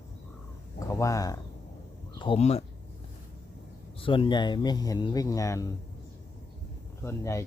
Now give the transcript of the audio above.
เขาว่า ผมอะ ส่วนใหญ่ไม่เห็นวิ่งงาน ส่วนใหญ่